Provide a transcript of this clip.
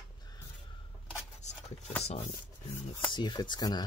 Let's click this on and let's see if it's gonna